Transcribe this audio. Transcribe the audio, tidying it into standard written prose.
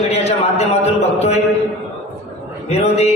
मीडियाच्या माध्यमातून बघतोय, विरोधी.